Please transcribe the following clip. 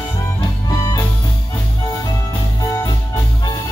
(no speech)